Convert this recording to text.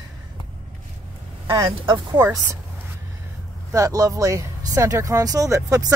And of course, that lovely center console that flips